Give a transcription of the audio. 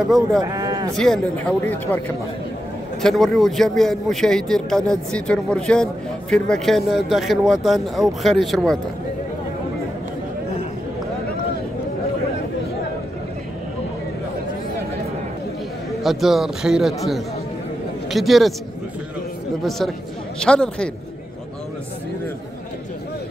ولا مزيان الحولي تبارك الله. تنوريو جميع المشاهدين قناة زيتون مرجان في المكان داخل الوطن أو خارج الوطن. هاد الخيرات كي دايرة؟ لاباس عليك. شحال الخير؟